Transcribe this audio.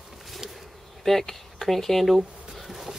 Back crank handle.